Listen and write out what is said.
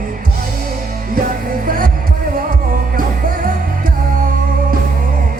อยากให้แฟนไปเว้ากับแฟนเก่า